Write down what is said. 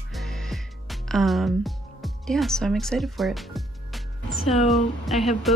Yeah, so I'm excited for it. So I have